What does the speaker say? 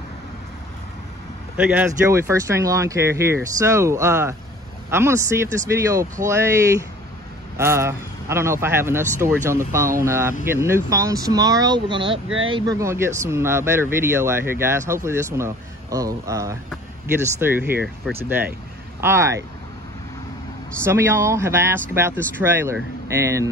Hey guys, Joey, First String Lawncare here. So, I'm gonna see if this video will play. I don't know if I have enough storage on the phone. I'm getting new phones tomorrow. We're gonna upgrade. We're gonna get some better video out here, guys. Hopefully this one will get us through here for today. All right. Some of y'all have asked about this trailer, and